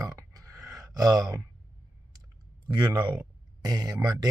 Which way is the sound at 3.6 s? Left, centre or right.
Right.